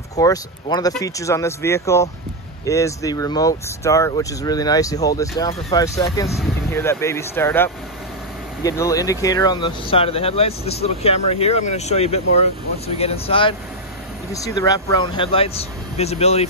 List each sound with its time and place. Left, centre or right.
0.1 s speech: centre